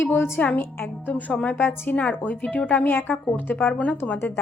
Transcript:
বলছে আমি একদম সময় পাচ্ছি না, আর ওই ভিডিওটা আমি একা করতে পারবো না, তোমাদের।